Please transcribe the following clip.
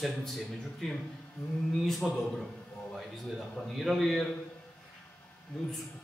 Sedmice. Međutim, nismo dobro izgleda planirali, jer ljudi su